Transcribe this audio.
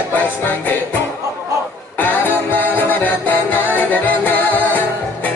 Pašmange.